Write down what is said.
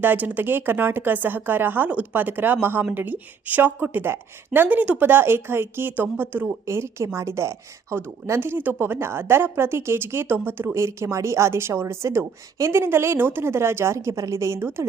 ಜನತೆಗೆ ಕರ್ನಾಟಕ ಸಹಕಾರ ಹಾಲು ಉತ್ಪಾದಕರ ಮಹಾಮಂಡಳಿ ಶಾಕ್ ಕೊಟ್ಟಿದೆ. ನಂದಿನಿ ತುಪ್ಪದ ಏಕಾಏಕಿ 90 ರು ಏರಿಕೆ ಮಾಡಿದೆ. ಹೌದು, ನಂದಿನಿ ತುಪ್ಪವನ್ನು ದರ ಪ್ರತಿ ಕೆಜಿಗೆ 90 ರು ಏರಿಕೆ ಮಾಡಿ ಆದೇಶ ಹೊರಡಿಸಿದ್ದು, ಇಂದಿನಿಂದಲೇ ನೂತನ ದರ ಜಾರಿಗೆ ಬರಲಿದೆ ಎಂದು ತಿಳಿಸಿದೆ.